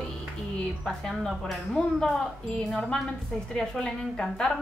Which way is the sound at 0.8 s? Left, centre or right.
Centre.